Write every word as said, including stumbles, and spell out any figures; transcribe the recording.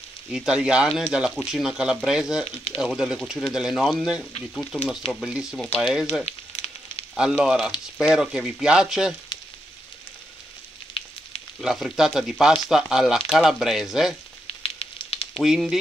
Italiane, della cucina calabrese o delle cucine delle nonne di tutto il nostro bellissimo paese. Allora, spero che vi piace la frittata di pasta alla calabrese. Quindi.